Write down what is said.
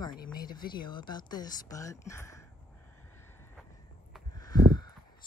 I already made a video about this, but.